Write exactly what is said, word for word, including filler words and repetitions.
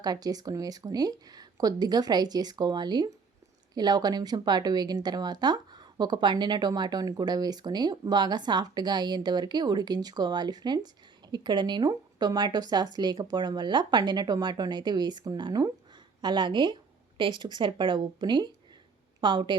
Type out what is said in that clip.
Cut చేసుకుని వేసుకొని కొద్దిగా ఫ్రై చేసుకోవాలి. ఇలా ఒక నిమిషం పాటు వేగిన తర్వాత ఒక పండిన టొమాటోని కూడా వేసుకుని బాగా సాఫ్ట్గా అయ్యేంత వరకు ఉడికించుకోవాలి ఫ్రెండ్స్. ఇక్కడ నేను టొమాటో సాస్ లేకపోవడం వల్ల పండిన టొమాటోని అయితే వేసుకున్నాను. అలాగే టేస్ట్కి సరిపడా ఉప్పుని, పావు.